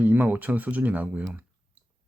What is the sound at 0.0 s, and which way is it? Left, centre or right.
Speech, right.